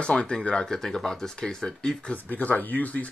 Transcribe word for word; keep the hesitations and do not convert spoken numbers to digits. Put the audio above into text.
That's the only thing that I could think about this case, that because because I use these.